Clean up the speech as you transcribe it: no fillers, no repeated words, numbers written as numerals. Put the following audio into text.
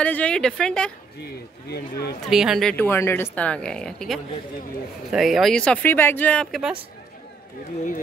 वाले जो है ये डिफरेंट है, 300 200 इस तरह के हैं, ठीक है। सही। और ये सफरी बैग जो है आपके पास?